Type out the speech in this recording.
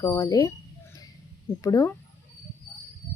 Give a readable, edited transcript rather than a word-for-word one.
ఇప్పుడు.